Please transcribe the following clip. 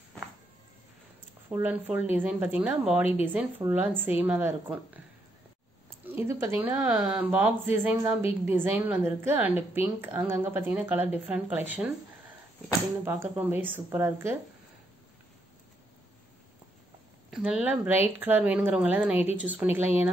Full and full design பார்த்தீங்கன்னா பாடி design ஃபுல்லாக சேமாக தான் இருக்கும். இது பார்த்தீங்கன்னா பாக்ஸ் டிசைன் தான், பிக் டிசைன் வந்திருக்கு. அண்டு பிங்க் அங்கங்கே பார்த்தீங்கன்னா colour different collection. பார்த்தீங்கன்னா பார்க்குறக்கு ரொம்பவே சூப்பராக இருக்குது. நல்லா பிரைட் கலர் வேணுங்கிறவங்களாம் இந்த நைட்டி சூஸ் பண்ணிக்கலாம். ஏன்னா